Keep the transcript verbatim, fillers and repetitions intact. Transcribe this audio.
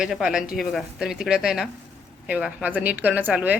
पालांची. हे बघा, तर मी तिकडे आता आहे ना, हे बघा, माझं नीट करणं चालू आहे.